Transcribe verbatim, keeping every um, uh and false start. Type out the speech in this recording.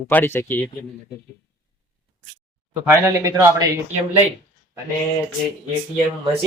ઉપાડી શકીએ એટીએમ ની મદદથી. તો ફાઇનલી મિત્રો, આપણે એટીએમ લઈ અને જે એટીએમ મશીન.